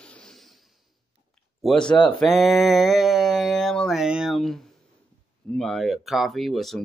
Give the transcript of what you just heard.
What's up, fam? My coffee with some